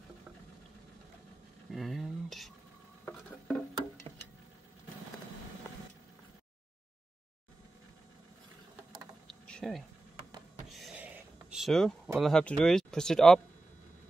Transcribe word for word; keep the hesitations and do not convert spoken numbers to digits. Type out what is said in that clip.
And okay, so all I have to do is push it up.